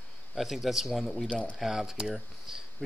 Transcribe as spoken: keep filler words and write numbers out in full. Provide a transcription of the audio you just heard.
I think that's one that we don't have here. We